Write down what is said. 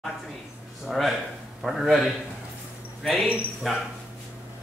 Talk to me. All right, partner ready. Ready? Yeah.